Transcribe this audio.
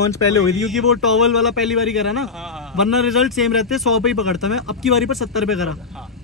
पहले हुई थी क्योंकि वो टॉवल वाला पहली बारी करा ना, वरना रिजल्ट सेम रहते, 100 पे ही पकड़ता मैं। अब की बारी पर 70 पे करा।